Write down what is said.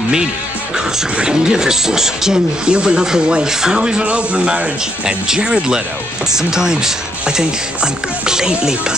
Meaney. Magnificent. Jim, you have a lovely wife. We've an open marriage. And Jared Leto. Sometimes I think I'm completely